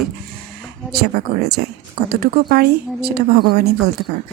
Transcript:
সেবা করে যাই। কতটুকু পারি সেটা ভগবানই বলতে পারবে।